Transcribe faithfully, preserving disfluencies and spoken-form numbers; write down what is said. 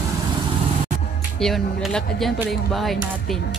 Yun, maglalakad yan pala yung bahay natin.